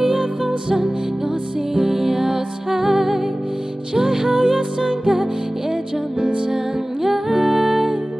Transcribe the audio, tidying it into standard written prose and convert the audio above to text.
一封信，我是郵差，最後一雙腳惹盡塵埃。